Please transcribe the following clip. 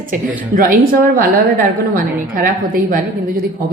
Drawing সবার ভালো হবে তার কোনো মানে নেই, খারাপ হতেই পারে, কিন্তু যদি।